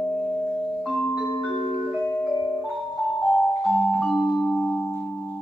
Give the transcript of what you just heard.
(no speech)